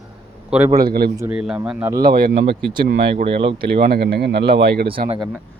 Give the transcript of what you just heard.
குறைபாடு கழிப்பு சொல்லி இல்லாமல் நல்ல வயிறு நம்ம கிச்சன் மேயக்கூடிய அளவுக்கு தெளிவான கன்றுங்க. நல்ல வாய் கடிச்சான கன்று.